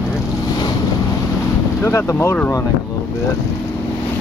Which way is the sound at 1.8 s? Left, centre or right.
Left.